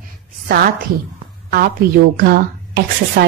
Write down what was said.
साथ ही आप योगा, एक्सरसाइज।